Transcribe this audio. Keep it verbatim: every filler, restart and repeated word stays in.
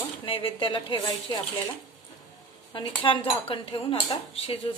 नैवेद्याला ठेवायची आपल्याला आणि छान झाकण ठेवून आता शिजू.